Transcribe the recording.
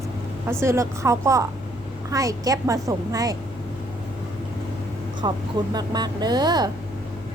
เขาซื้อแล้วเขาก็ ให้แก๊ปมาส่งให้ ขอบคุณมากๆเด้อ